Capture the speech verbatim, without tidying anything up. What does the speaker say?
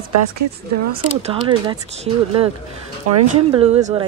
Baskets, they're also a dollar. That's cute. Look, orange and blue is what I